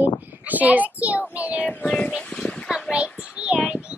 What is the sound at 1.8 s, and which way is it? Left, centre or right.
Speech, left.